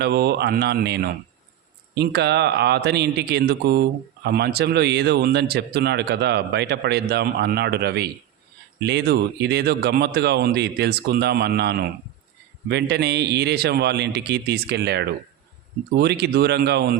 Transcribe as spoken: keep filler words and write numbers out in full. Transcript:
ఉండవో అన్నాను నేను. ఇంకా ఆ అతని ఇంటికి ఎందుకు? ఆ మంచంలో ఏదో ఉందని చెప్తున్నాడు కదా, బయటపడేద్దాం అన్నాడు రవి. లేదు, ఇదేదో గమ్మత్తుగా ఉంది, తెలుసుకుందాం అన్నాను. వెంటనే ఈరేశం వాళ్ళ ఇంటికి తీసుకెళ్ళాడు. ఊరికి దూరంగా ఉంది.